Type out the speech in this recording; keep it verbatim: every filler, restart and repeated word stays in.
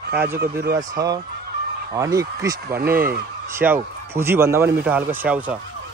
काजुको बिरुवा छ, honey Christ भन्ने स्याउ, फुजी भन्दा पनि मिठो खालको स्याउ छ।